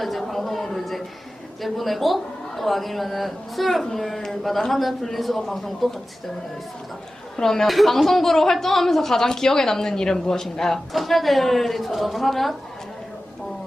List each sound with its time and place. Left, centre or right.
0.0 s a sound: centre
1.6 s speech: centre
7.3 s speech: centre